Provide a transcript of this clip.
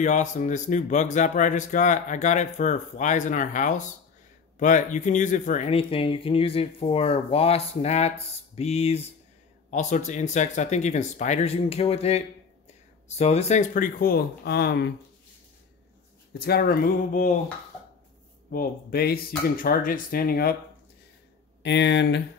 Awesome. This new Bugzapper I just got. I got it for flies in our house, but you can use it for anything. You can use it for wasps, gnats, bees, all sorts of insects. I think even spiders you can kill with it. So this thing's pretty cool. It's got a removable, well, base. You can charge it standing up. And